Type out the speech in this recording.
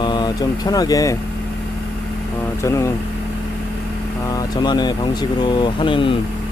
좀 편하게 저는 저만의 방식으로 하는.